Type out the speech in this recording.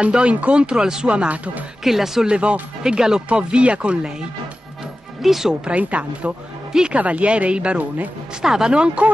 Andò incontro al suo amato, che la sollevò e galoppò via con lei. Di sopra, intanto, il cavaliere e il barone stavano ancora.